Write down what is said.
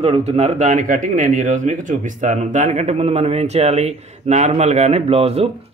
అడుగుతున్నారు. దాని కటింగ్ నేను ఈరోజు మీకు చూపిస్తాను. దానికంటే ముందు మనం ఏం చేయాలి, నార్మల్గానే బ్లౌజు.